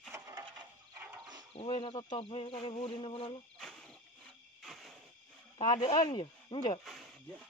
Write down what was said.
Weh, la totop bhâi kakè budina malolo. Tadâ'ân, yâ? Enjâ'. Enjâ'.